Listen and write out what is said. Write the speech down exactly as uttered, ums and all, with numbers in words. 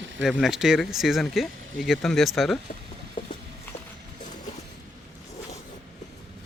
రేపు next year సీజన్కి ఈ గిత్తను తీస్తారు.